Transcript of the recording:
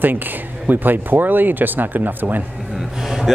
Think we played poorly, just not good enough to win.